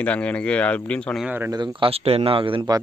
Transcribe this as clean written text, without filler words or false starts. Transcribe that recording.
தாங்க எனக்கு அப்படின்னு சொன்னீங்கன்னா ரெண்டுத்துக்கும் காஸ்ட்டு என்ன ஆகுதுன்னு பார்த்து.